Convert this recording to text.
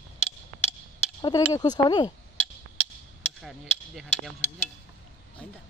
अब त्यसले के खुस्काउने? खुस्कायो भने देखाएर ल्याउन सकिँदैन होइन त।